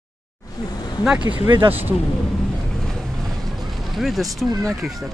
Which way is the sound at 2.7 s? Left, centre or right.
Centre.